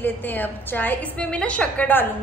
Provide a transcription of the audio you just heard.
लेते हैं अब चाय। इसमें मैं ना शक्कर डालूंगी।